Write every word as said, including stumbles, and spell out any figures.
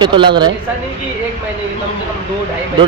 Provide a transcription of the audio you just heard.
तो लग रहा है। ऐसा नहीं कि एक महीने, कम से कम दो ढाई। दो।